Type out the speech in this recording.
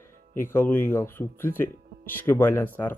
Экологиялық сукцессия ішкі байланыс.